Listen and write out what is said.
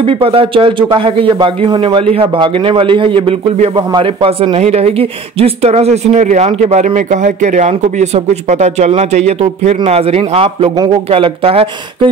भी पता चल चुका है कि ये बागी होने वाली है, भागने वाली है, ये बिल्कुल भी अब हमारे पास नहीं रहेगी। जिस तरह से इसने रेयान के बारे में कहा है कि रेयान को भी ये सब कुछ पता चलना चाहिए, तो फिर नाजरीन आप लोगों को क्या लगता है कि